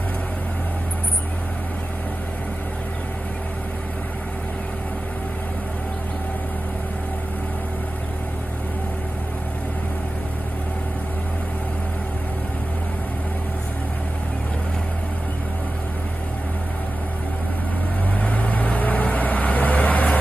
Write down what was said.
(no speech)